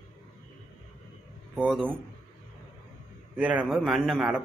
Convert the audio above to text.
போதும். இதில் நம்ம மண்ணை மேலே.